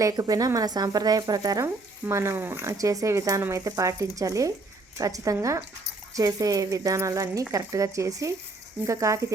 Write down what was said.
లేకపోయినా మన సాంప్రదాయ ప్రకారం మనం చేసే విధానం అయితే పాటించాలి. ఖచ్చితంగా చేసే విధానాలన్నీ కరెక్ట్గా చేసి ఇంకా కాకి.